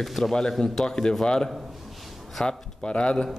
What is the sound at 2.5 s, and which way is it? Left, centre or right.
Speech, left.